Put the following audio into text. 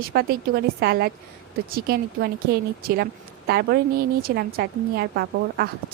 পাতে একটুখানি স্যালাড, তো চিকেন একটুখানি খেয়ে নিচ্ছিলাম। তারপরে নিয়ে নিয়েছিলাম চাটনি আর পাঁপড়। আহ।